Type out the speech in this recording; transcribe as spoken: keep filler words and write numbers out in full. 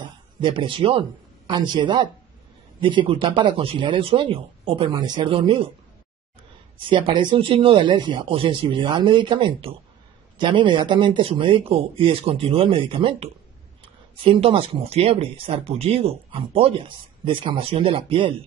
Depresión, ansiedad, dificultad para conciliar el sueño o permanecer dormido. Si aparece un signo de alergia o sensibilidad al medicamento, llame inmediatamente a su médico y descontinúe el medicamento. Síntomas como fiebre, sarpullido, ampollas, descamación de la piel,